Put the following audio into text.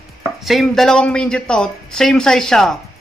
Same dalawang main jet to, same size siya.